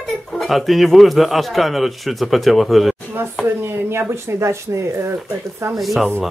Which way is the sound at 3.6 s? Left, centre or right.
Right.